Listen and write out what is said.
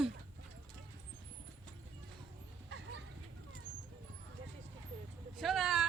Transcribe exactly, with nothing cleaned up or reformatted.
সোনা।